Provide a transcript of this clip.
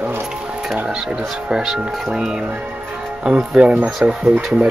Oh my gosh, it is fresh and clean. I'm feeling myself way too much.